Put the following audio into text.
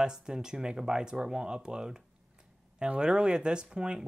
Less than 2 megabytes or it won't upload. And literally at this point,